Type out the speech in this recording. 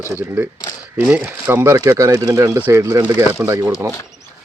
വെച്ചിട്ടുണ്ട്. ഇനി കമ്പ് ഇറക്കി വെക്കാനായിട്ട് ഇതിന്റെ രണ്ട് സൈഡിൽ രണ്ട് ഗ്യാപ്പ് ഉണ്ടാക്കി കൊടുക്കണം.